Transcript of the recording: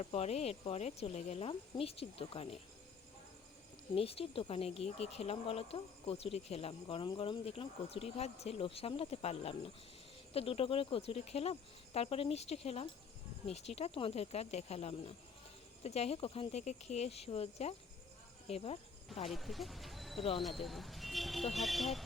এরপরে চলে গেলাম মিষ্টির দোকানে। মিষ্টির দোকানে গিয়ে কি খেলাম বলো তো? কচুরি খেলাম। গরম গরম দেখলাম কচুরি ভাজছে, লোভ সামলাতে পারলাম না, তো দুটো করে কচুরি খেলাম, তারপরে মিষ্টি খেলাম। মিষ্টিটা তোমাদেরকে আর দেখালাম না। তো যাই হোক, ওখান থেকে খেয়ে সোজা এবার বাড়ির থেকে রওনা দেবো। তো হাঁটতে হাঁটতে।